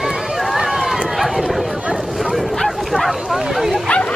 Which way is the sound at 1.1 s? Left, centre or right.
Centre.